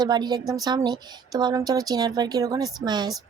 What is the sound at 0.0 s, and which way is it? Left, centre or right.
Speech, centre.